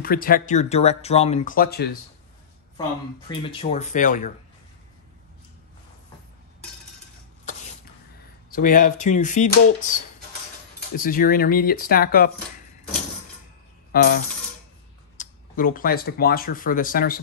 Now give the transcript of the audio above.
Protect your direct drum and clutches from premature failure. So we have two new feed bolts. This is your intermediate stack up. Little plastic washer for the center